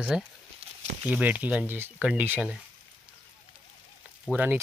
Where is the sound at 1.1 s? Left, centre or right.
Centre.